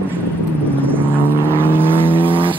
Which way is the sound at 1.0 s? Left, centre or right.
Right.